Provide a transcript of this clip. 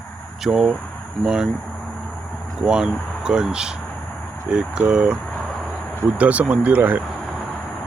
चो मंग क्वान कंश एक बुद्धाचं मंदिर आहे.